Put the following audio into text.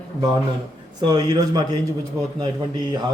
బాగున్నాను. సో ఈరోజు మాకు ఏం చూపించబోతున్నా ఎటువంటి?